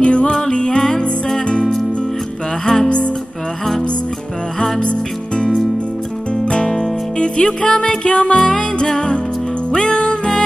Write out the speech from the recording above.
You only answer, perhaps, perhaps, perhaps. If you can't make your mind up, we'll